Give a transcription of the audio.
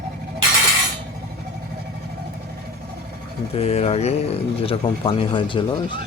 কিন্তু এর আগে যেরকম পানি হয়েছিল।